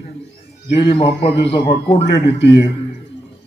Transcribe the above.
جیڑھی محبت اس دفعہ کوٹلے ݙتی ہے۔